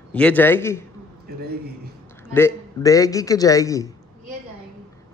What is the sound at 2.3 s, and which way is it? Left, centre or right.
A man's voice, centre.